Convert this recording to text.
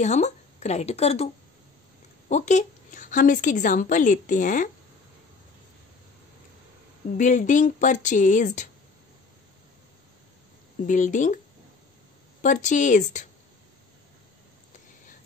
हम क्रेडिट कर दो। ओके, हम इसकी एग्जांपल लेते हैं। Building purchased, building purchased.